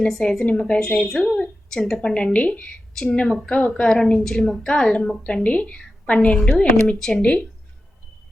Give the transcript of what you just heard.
చిన్న సైజు నిమ్మకాయ సైజు చింతపండు అండి. చిన్న ముక్క ఒక 2 ఇంచుల ముక్క అల్లం ముక్క అండి. 12 ఎండుమిర్చి అండి.